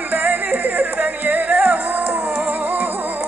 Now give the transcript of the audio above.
Beni yerden yere.